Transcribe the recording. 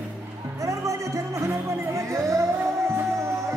Nararwanye cyane naho narwaniye.